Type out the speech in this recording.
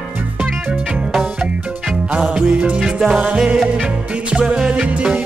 How great is thy name, it's worthy to be.